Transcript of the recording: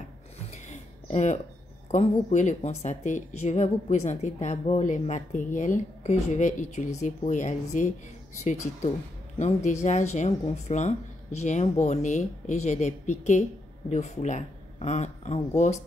Comme vous pouvez le constater, je vais vous présenter d'abord les matériels que je vais utiliser pour réaliser ce tuto. Donc déjà, j'ai un gonflant, j'ai un bonnet et j'ai des piquets de foulard en gros.